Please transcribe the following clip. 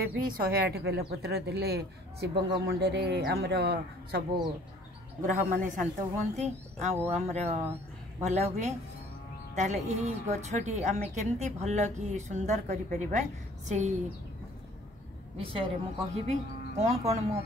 ବି 108 ବେଲପତ୍ର ଦେଲେ ଶିବଙ୍କ ମୁଣ୍ଡରେ ଆମର ସବୁ ଗ୍ରହମାନେ ଶାନ୍ତ ହୁଅନ୍ତି ଆଉ ଆମର ଭଲ ହୁଏ। ତାହେଲେ ଏହି ଗଛଟି ଆମେ କେମିତି ଭଲ କି ସୁନ୍ଦର କରିପାରିବା, ସେଇ ବିଷୟରେ ମୁଁ କହିବି। କ'ଣ କ'ଣ ମୁଁ।